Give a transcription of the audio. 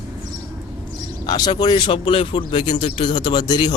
আশা করি সবগুলোই ফুটবে, কিন্তু একটু হয়তো বা দেরি হবে।